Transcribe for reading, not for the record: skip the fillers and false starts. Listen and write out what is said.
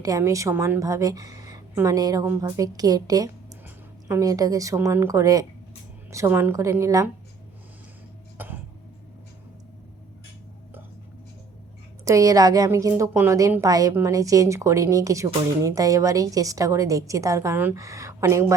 আমি সমানভাবে মানে এরকমভাবে কেটে আমি এটাকে সমান করে নিলাম। তো এর আগে আমি কিন্তু কোনো দিন পাইপ মানে চেঞ্জ করিনি, কিছু করিনি, তাই এবারেই চেষ্টা করে দেখছি। তার কারণ অনেকবার।